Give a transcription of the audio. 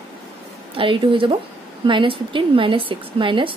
আৰু এইটো হৈ যাব minus 15 minus 6 minus.